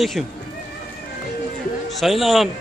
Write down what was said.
Aleyküm. Sayın ağam.